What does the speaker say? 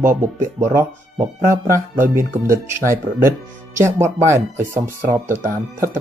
បុព្វបុរសមកប្រើប្រាស់ដោយមានគំនិតច្នៃប្រឌិត ចេះបត់បែនឲ្យសមស្របទៅតាមស្ថិត។